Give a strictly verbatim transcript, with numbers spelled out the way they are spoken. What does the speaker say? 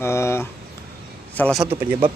Uh, salah satu penyebab.